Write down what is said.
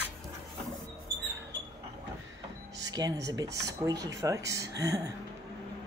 Scanner's a bit squeaky, folks.